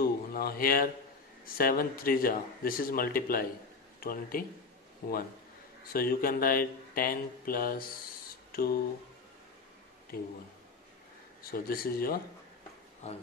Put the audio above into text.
2. Now here 7 3 ja, this is multiply 21. So you can write 10 plus 2 21. So this is your answer.